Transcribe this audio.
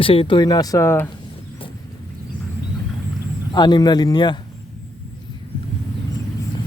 Kasi ito ay nasa 6 na linya.